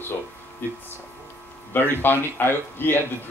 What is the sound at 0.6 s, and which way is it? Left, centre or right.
Speech, left.